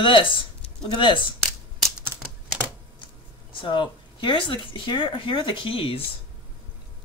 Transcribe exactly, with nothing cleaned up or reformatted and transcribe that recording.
This. Look at this. So here's the here here are the keys.